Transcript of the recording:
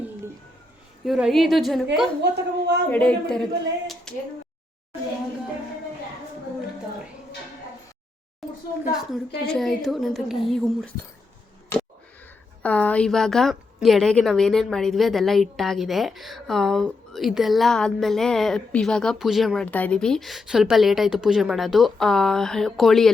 ಇಲ್ಲಿ ಇವರು ಐದು ಜನಕ್ಕೂ ಎಡೆ ಇಡ್ತಾ ಇರೋದು. ಇವಾಗ ಹೂ ಇಡ್ತಾವ್ರೆ. Guys, ನೋಡಿ, ಪೂಜೆ ಆಯಿತು. ನನ್ನ ತಂಗಿ ಈಗ ಮೂಡಿಸ್ತಾಳೆ. ಇವಾಗ ಎಡೆಗೆ ನಾವೇನೇನು ಮಾಡಿದ್ವಿ ಅದೆಲ್ಲ ಇಟ್ಟಾಗಿದೆ. ಇದೆಲ್ಲ ಆದಮೇಲೆ ಇವಾಗ ಪೂಜೆ ಮಾಡ್ತಾಯಿದ್ದೀವಿ. ಸ್ವಲ್ಪ ಲೇಟಾಯಿತು ಪೂಜೆ ಮಾಡೋದು. ಕೋಳಿ.